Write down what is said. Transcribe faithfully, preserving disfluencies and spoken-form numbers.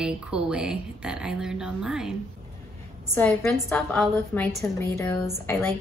A cool way that I learned online. So I've rinsed off all of my tomatoes. I like